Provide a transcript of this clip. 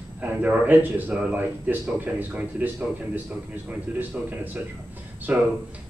And there are edges that are like this token is going to this token, this token is going to this token, etc. So